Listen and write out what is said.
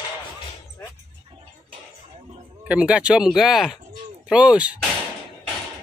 Oke, munggah Jo, munggah. Terus.